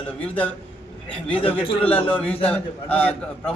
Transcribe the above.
వివిధ వివిధ వృత్తులలో వివిధ.